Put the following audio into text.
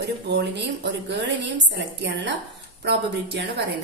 ഒരു ബോളിനെയും ഒരു ഗേളിനെയും സെലക്ട് ചെയ്യാനുള്ള പ്രോബബിലിറ്റിയാണ് പറയുന്നത്.